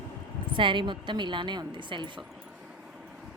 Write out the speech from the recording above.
శారీ మొత్తం ఇలానే ఉంది సెల్ఫ్.